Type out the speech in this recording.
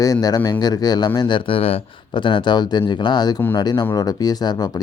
இந்த இடம் எங்கே இருக்குது எல்லாமே இந்த இடத்துல பற்றின தகவல் தெரிஞ்சுக்கலாம். அதுக்கு முன்னாடி நம்மளோட பிஎஸ்ஆர் ப்ராப்பர்ட்டி.